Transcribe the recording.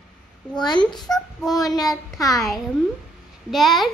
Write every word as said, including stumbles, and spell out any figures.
Once upon a time, there